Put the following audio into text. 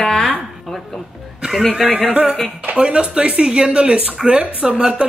A ver, ¿cómo? ¿Qué me dijeron que qué? Hoy no estoy siguiendo el script, so Marta.